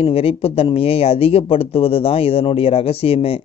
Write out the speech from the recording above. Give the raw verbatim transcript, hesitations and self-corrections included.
விரைப்புத்தன்மையை அதிகப்படுத்துவது தான் இதனுடைய ரகசியமே.